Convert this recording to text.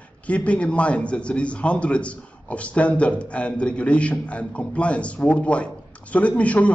Keeping in mind that there is hundreds of standard and regulation and compliance worldwide. So let me show you.